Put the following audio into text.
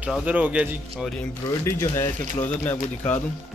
Trouser हो गया जी। और ये एम्ब्रॉयडरी जो है इसका क्लोजअप मैं आपको दिखा दूँ।